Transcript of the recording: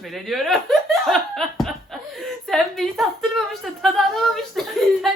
Böyle diyorum. Sen beni tattırmamıştın, tadı alamamıştın. Sen